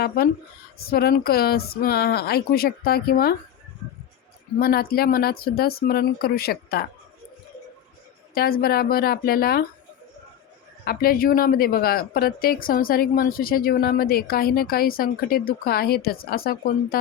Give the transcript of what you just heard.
आपण स्मरण ऐकू शकता किंवा मनातल्या मनातसुद्धा स्मरण करू शकता. त्याचबरोबर आपल्याला आपल्या जीवनामध्ये बघा, प्रत्येक संसारिक माणसाच्या जीवनामध्ये काही ना काही संकटे, दुःख आहेतच. असा कोणता.